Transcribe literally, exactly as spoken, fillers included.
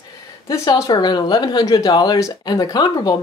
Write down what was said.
This sells for around eleven hundred dollars, and the comparable